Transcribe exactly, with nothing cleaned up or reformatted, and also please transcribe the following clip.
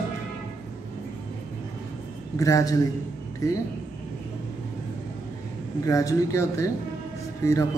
Gradually, ठीक है, gradually क्या होता है, स्पीड अप।